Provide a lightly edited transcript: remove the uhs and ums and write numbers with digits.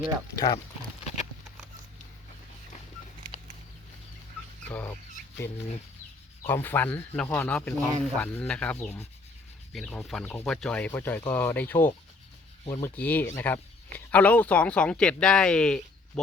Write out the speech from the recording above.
อยู่แล้ว ครับ ก็เป็นความฝันนะพ่อเนาะเป็นความฝันนะครับผม เป็นความฝันของพ่อจอยพ่อจอยก็ได้โชคงวดเมื่อกี้นะครับ เอาแล้ว227ได้